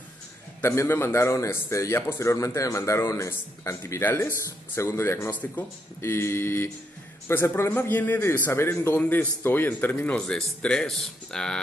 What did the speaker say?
También me mandaron, ya posteriormente me mandaron antivirales, segundo diagnóstico, y pues el problema viene de saber en dónde estoy en términos de estrés.